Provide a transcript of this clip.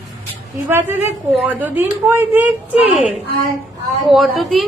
এই বাচ্চাদের কতদিন পর দেখছে, কতদিন।